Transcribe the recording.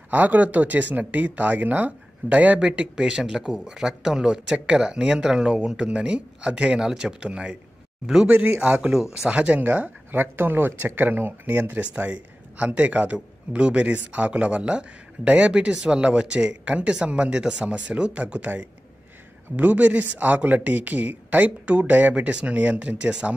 ఆకులతో చేసిన టీ తాగినా డయాబెటిక్ పేషెంట్లకు రక్తంలో చక్కెర నియంత్రణలో ఉంటుందని అధ్యయనాలు చెబుతున్నాయి. బ్లూబెర్రీ ఆకులు సహజంగా రక్తంలో చక్కెరను నియంత్రిస్తాయి. అంతేకాదు, బ్లూబెర్రీస్ ఆకుల వల్ల డయాబెటీస్ వల్ల వచ్చే కంటి సంబంధిత సమస్యలు తగ్గుతాయి. బ్లూబెర్రీస్ ఆకుల టీకి టైప్ 2 డయాబెటీస్ను నియంత్రించే